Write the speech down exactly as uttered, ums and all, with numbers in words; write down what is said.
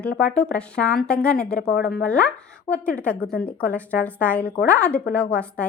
పాటు ప్రశాంతంగా నిద్రపోవడం వల్ల ఒత్తిడి తగ్గుతుంది. కొలెస్ట్రాల్ స్థాయిలు కూడా అదుపులోకి వస్తాయి.